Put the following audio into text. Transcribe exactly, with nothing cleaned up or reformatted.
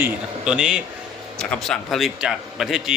นะครับตัวนี้ นะครับสั่งผลิตจากประเทศจีน